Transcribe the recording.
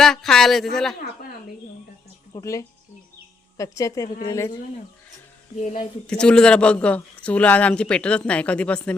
चला, खायला येते, चला. आपण आंबे घेऊन टाका. कुठले? कच्चे आहेत ते, पिकलेले आहेत? गेलाय. ती चूल जरा बघ ग, चूल आज आमची पेटतच नाही कधीपासून.